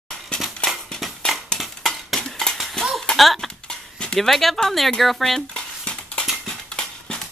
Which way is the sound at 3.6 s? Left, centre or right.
Centre.